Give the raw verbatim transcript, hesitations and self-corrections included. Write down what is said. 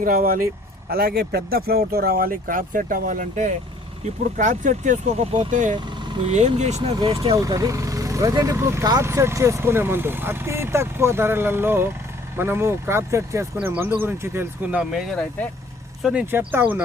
రావాలి, అలాగే పెద్ద ఫ్లవర్తో రావాలి. క్రాప్ సెట్ అవ్వాలంటే ఇప్పుడు క్రాప్ సెట్ చేసుకోకపోతే నువ్వు ఏం చేసినా వేస్టే అవుతుంది. ప్రజెంట్ ఇప్పుడు క్రాప్ సెట్ చేసుకునే మందు అతి తక్కువ ధరలలో మనము క్రాప్ సెట్ చేసుకునే మందు గురించి తెలుసుకుందాం మేజర్ అయితే. సో నేను చెప్తా ఉన్నాను.